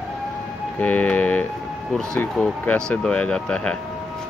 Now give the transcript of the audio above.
कि कुर्सी को कैसे धोया जाता है।